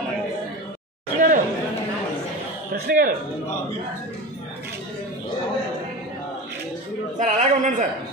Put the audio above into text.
కృష్ణ గారు సార్ అలాగే ఉండండి సార్.